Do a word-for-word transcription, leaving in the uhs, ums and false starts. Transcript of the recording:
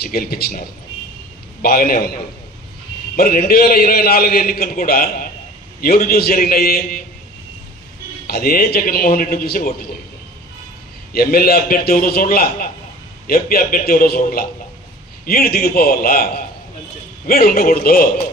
గెలిపించినారు, బాగానే ఉంది. మరి రెండు వేల ఇరవై నాలుగు ఎన్నికలు కూడా ఎవరు చూసి జరిగినాయి? అదే జగన్మోహన్ రెడ్డిని చూసి ఓట్లు జరిగినాయి. ఎమ్మెల్యే అభ్యర్థి ఎవరు చూడలా, ఎంపీ అభ్యర్థి ఎవరో చూడలా. వీడు దిగిపోవాలా, వీడు ఉండకూడదు.